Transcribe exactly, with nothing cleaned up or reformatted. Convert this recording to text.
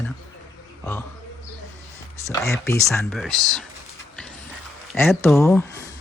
Oh. So, Epi Sunburst. Eto,